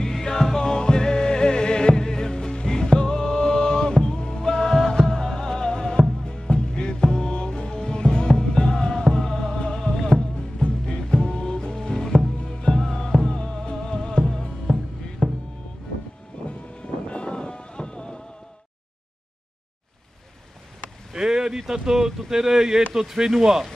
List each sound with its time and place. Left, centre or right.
0.0 s music: centre
12.4 s music: left
12.7 s music: centre
16.3 s vehicle: left
16.8 s music: left
21.1 s a sound: centre
22.3 s speech: centre